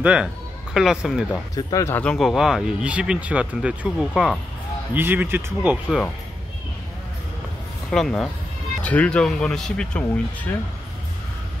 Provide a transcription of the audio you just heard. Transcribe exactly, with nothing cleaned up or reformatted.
네, 큰일 났습니다. 제 딸 자전거가 이십 인치 같은데 튜브가 이십 인치 튜브가 없어요. 큰일 났나요? 제일 작은 거는 십이 점 오 인치?